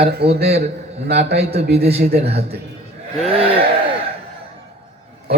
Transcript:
আর ওদের নাটাই তো বিদেশিদের হাতে।